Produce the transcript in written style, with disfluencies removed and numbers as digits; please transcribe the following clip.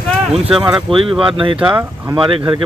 उनसे हमारा कोई विवाद नहीं था। हमारे घर के।